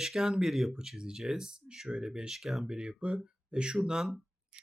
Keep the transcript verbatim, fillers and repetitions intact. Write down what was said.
Beşgen bir yapı çizeceğiz. Şöyle beşgen bir yapı ve şuradan